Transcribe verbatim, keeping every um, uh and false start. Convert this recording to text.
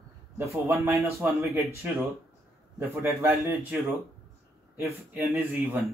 Therefore one minus one, we get zero. Therefore that value is zero if n is even.